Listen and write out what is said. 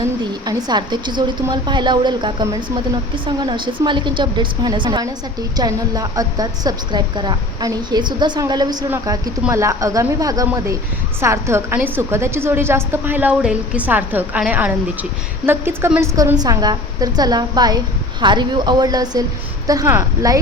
आनंदी आणि सार्थकची जोडी तुम्हाला पाहायला आवडेल का? कमेंट्समध्ये नक्की सांगा ना. असेच मालिकेंचे अपडेट्स पाहण्यासाठी चॅनलला आत्ताच सबस्क्राईब करा आणि हे सुद्धा सांगायला विसरू नका की तुम्हाला आगामी भागामध्ये सार्थक आणि सुखदाची जोडी जास्त पाहायला आवडेल की सार्थक आणि आनंदीची? नक्कीच कमेंट्स करून सांगा. तर चला, बाय. हा रिव्ह्यू आवडला असेल तर हां, लाईक.